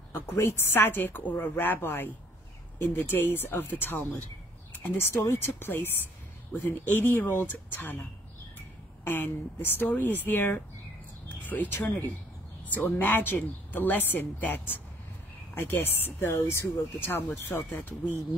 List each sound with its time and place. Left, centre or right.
0.1 s a woman's voice: left
9.0 s a woman's voice: left
11.2 s a sound: left
11.8 s a woman's voice: left